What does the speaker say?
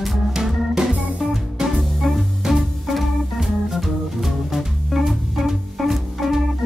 (no speech)